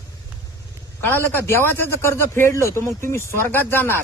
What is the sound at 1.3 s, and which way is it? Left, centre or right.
Speech, left.